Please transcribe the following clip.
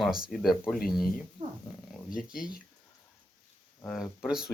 Нас іде по лінії, в якій присутні.